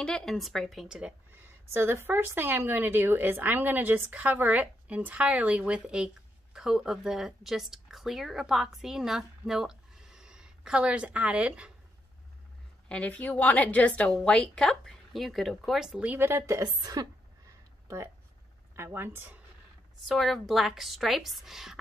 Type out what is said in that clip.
It and spray painted it. So the first thing I'm going to do is I'm going to just cover it entirely with a coat of the just clear epoxy, no colors added. And if you wanted just a white cup, you could of course leave it at this. But I want sort of black stripes.